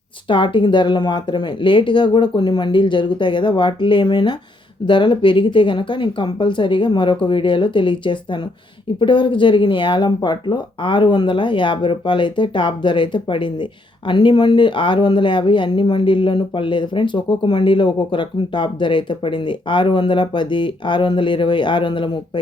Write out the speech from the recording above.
Starting ధరలు మాత్రమే. లేటుగా కూడా కొన్ని మండీలు జరుగుతాయి కదా, వాటిలో ఏమైనా ధరలు పెరిగితే కనుక నేను కంపల్సరీగా మరొక వీడియోలో తెలియజేస్తాను. ఇప్పటివరకు జరిగిన ఏలంపాట్లో 650 రూపాయలు అయితే టాప్ ధర అయితే పడింది. అన్ని మండి 650 అన్ని మండీల్లోనూ పడలేదు ఫ్రెండ్స్. ఒక్కొక్క మండీలో ఒక్కొక్క రకం టాప్ ధర అయితే పడింది. 610, 620, 630.